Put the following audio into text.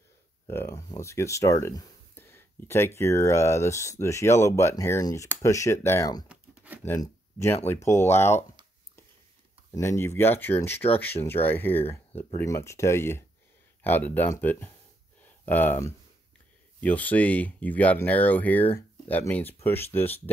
So let's get started. You take your this yellow button here and you push it down, and then gently pull out. And then you've got your instructions right here that pretty much tell you how to dump it. You'll see you've got an arrow here. That means push this